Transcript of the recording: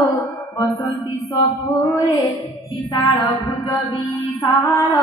ବସନ୍ତି ସପୁରେ ବିଶାଳ ଭୁଜ ବିଶାଳ।